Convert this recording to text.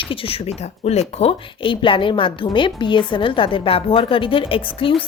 কিছু সুবিধা। উল্লেখ্য, এই প্ল্যানের মাধ্যমে বিএসএনএল তাদের ব্যবহারকারীদের এক্সক্লুসিভ।